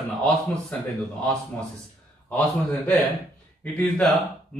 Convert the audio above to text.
osmosis అంటే ఏంటో, osmosis అంటే it is the